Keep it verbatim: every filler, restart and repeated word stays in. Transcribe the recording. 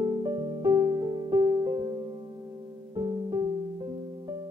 (no speech)